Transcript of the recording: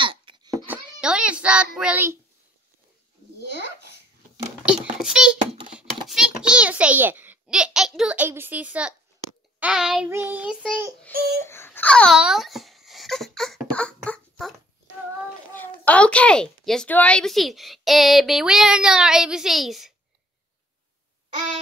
Don't it suck, really? Yeah. See, he didn't say yeah. Do ABC suck? I B C E O. Okay, let's do our ABCs. A B, we don't know our ABCs. A.